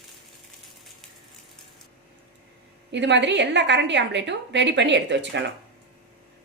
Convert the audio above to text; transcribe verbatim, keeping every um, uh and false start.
இது மாதிரி எல்லா கரண்டி ஆம்லேட்டும் ரெடி பண்ணி எடுத்து வச்சுக்கணும்.